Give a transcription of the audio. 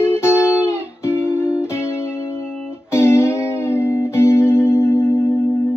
(no speech)